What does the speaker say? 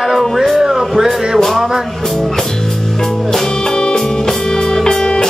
A real pretty woman.